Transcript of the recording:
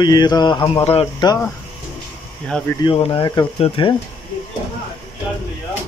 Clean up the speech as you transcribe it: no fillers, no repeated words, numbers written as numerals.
ये रहा हमारा अड्डा, यहाँ वीडियो बनाया करते थे।